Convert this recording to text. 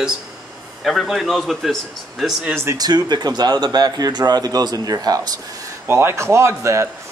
Everybody knows what this is. This is the tube that comes out of the back of your dryer that goes into your house. Well, I clogged that.